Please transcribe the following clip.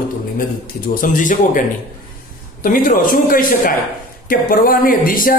વર્તુળની મદદથી જુઓ, સમજી શકો કે નહીં? તો મિત્રો, શું કહી શકાય કે પ્રવાહની દિશા.